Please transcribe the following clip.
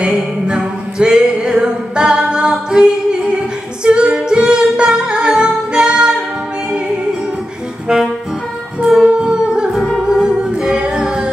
Ooh, yeah.